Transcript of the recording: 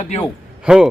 देव. हो.